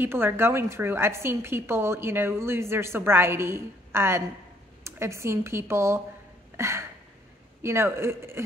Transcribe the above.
People are going through. I've seen people, you know, lose their sobriety. I've seen people, you know,